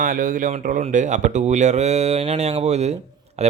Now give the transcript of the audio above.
4 കിലോമീറ്ററോളം ഉണ്ട്. അപ്പോൾ ടൂ വീലറിനാണ് ഞങ്ങൾ പോയത്.